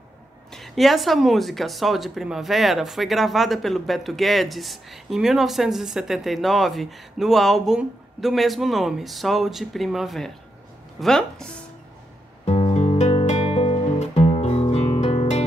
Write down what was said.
E essa música, Sol de Primavera, foi gravada pelo Beto Guedes em 1979 no álbum do mesmo nome, Sol de Primavera. Vamos?